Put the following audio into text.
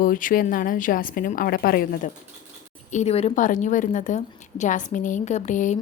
അനുഭവിച്ചു എന്നാണ് ജാസ്മിനും അവിടെ പറയുന്നത്. ഇരുവരും പറഞ്ഞു വരുന്നത് ജാസ്മിനെയും ഗബ്രിയെയും.